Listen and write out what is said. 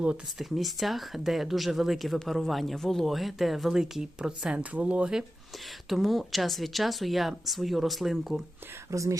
Болотистих місцях, де дуже велике випарування вологи, де великий процент вологи. Тому час від часу я свою рослинку розміщую.